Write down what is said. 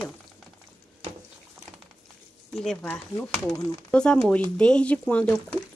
E levar no forno. Meus amores, desde quando eu